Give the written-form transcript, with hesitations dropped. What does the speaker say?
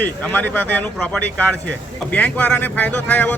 અમારી પાસે એનું પ્રોપર્ટી કાર્ડ છે. બેંક વાળાને ફાયદો થાય એવો.